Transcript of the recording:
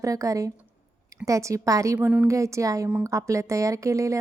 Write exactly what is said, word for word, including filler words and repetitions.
प्रकारे त्याची पारी बनवून घ्यायची आहे. मग आपलं तयार केलेलं.